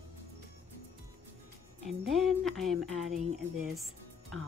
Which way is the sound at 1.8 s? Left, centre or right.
Centre.